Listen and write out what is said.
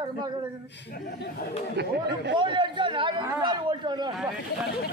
ஒரு போன் அடிச்சா 4 பேர் ஓட்டு வரலாம்.